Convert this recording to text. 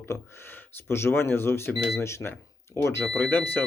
Тобто споживання зовсім незначне. Отже, пройдемося.